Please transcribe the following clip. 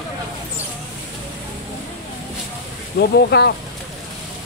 萝卜糕。